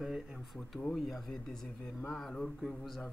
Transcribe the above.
Une photo, il y avait des événements alors que vous avez.